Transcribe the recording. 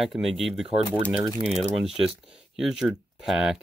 And they gave the cardboard and everything, and the other one's just, here's your pack.